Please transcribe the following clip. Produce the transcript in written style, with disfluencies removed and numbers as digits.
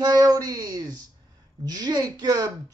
Coyotes, Jacob